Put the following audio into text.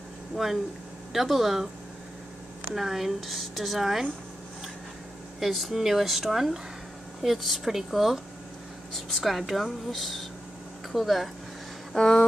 1009's design, his newest one. It's pretty cool. Subscribe to him. He's a cool guy.